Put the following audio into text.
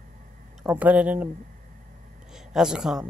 I'll put it in as a comment.